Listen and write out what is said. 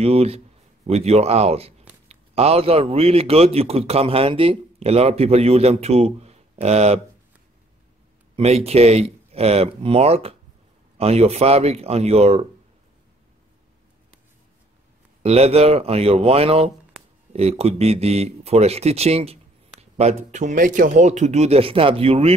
Use with your awls. Awls are really good. You could come handy. A lot of people use them to make a mark on your fabric, on your leather, on your vinyl. It could be for a stitching. But to make a hole to do the snap, you really